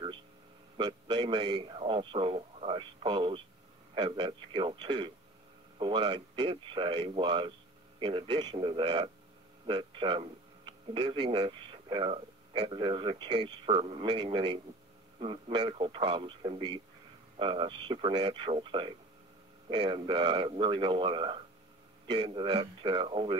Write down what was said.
But they may also, I suppose, have that skill too. But what I did say was, in addition to that, that dizziness, as is the case for many, many medical problems, can be a supernatural thing. And I really don't want to get into that over